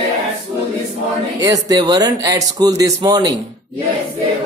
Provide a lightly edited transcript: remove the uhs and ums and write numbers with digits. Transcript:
Yes, they weren't at school this morning.